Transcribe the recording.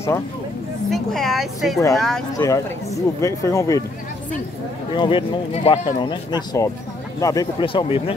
Só? R$ 5, R$ 6, 6 reais. E o feijão verde? 5. Feijão verde não baixa não, né? Nem sobe. Ainda bem que o preço é o mesmo, né?